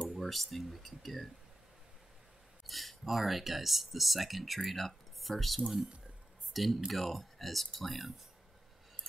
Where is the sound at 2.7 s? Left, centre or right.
Centre.